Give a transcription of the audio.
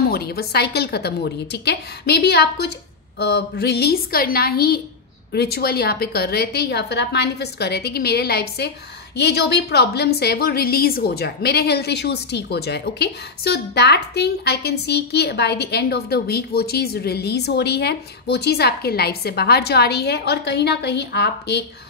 हो रही है, वो साइकिल खत्म हो रही है, ठीक है। मे बी आप कुछ रिलीज करना ही रिचुअल यहाँ पे कर रहे थे, या फिर आप मैनिफेस्ट कर रहे थे कि मेरे लाइफ से ये जो भी प्रॉब्लम्स है वो रिलीज हो जाए, मेरे हेल्थ इश्यूज ठीक हो जाए। Okay, so that thing I can see कि by the end of the week वो चीज़ रिलीज हो रही है, वो चीज़ आपके लाइफ से बाहर जा रही है और कहीं ना कहीं आप एक